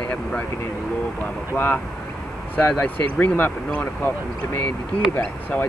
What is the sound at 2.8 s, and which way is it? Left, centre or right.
Speech, centre.